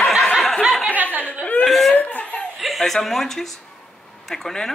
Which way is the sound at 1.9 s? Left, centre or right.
Left.